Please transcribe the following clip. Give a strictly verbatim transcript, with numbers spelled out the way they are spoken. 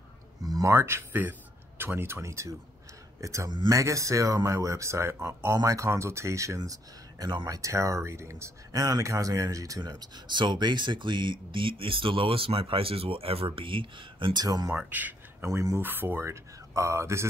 March fifth, twenty twenty-two. It's a mega sale on my website on all my consultations and on my tarot readings and on the Cosmic Energy Tune-Ups. So basically, the, it's the lowest my prices will ever be until March, and we move forward. Uh, this is